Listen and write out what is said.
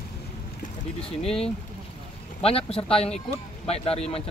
Jadi di sini banyak peserta yang ikut, baik dari mancanegara.